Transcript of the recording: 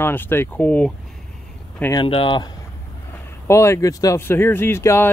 Trying to stay cool and all that good stuff. So here's these guys.